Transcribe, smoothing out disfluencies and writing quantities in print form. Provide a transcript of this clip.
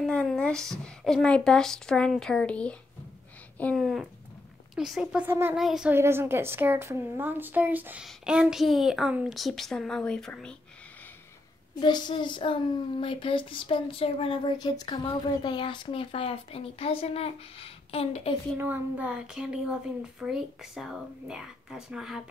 And then this is my best friend, Turdy. And I sleep with him at night so he doesn't get scared from the monsters, and he keeps them away from me. This is my Pez dispenser. Whenever kids come over, they ask me if I have any Pez in it. And if you know, I'm the candy-loving freak, so yeah, that's not happening.